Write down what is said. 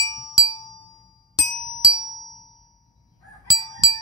(no speech)